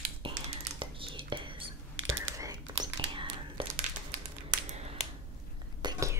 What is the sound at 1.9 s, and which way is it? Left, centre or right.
Computer keyboard, right.